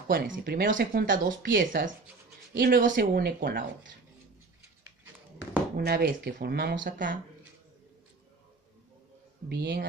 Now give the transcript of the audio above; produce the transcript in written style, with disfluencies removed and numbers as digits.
Acuérdense, primero se junta dos piezas y luego se une con la otra. Una vez que formamos acá, bien.